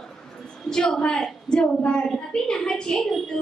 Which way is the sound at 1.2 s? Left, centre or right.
Centre.